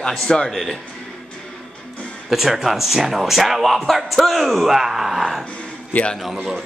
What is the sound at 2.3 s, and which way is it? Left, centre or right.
Speech, centre.